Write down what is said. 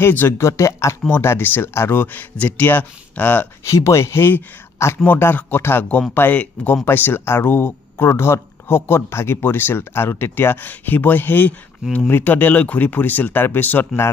সেই যজ্ঞতে আত্মদাহ দিছিল। আৰু যেতিয়া শিৱই সেই আত্মদাহৰ কথা গম পাইছিল আৰু ক্ৰোধত শোকত ভাগি পৰিছিল, আৰু তেতিয়া শিৱই সেই মৃতদেহলৈ ঘূৰি ফুৰিছিল। তাৰপিছত।